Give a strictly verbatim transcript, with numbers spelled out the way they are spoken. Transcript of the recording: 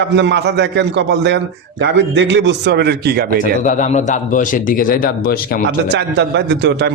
আপনি মাথা দেখেন, কপাল দেখেন, গাভী দেখলে বুঝতে পারবেন এটা কি গাভী। এটা আচ্ছা, তো দাদা আমরা দাঁত বয়সের দিকে যাই, দাঁত বয়স কেমন চলে? আপনার চার দাঁত ভাই, দ্বিতীয় টাইম।